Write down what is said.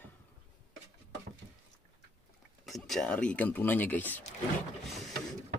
Kita cari ikan tunanya guys.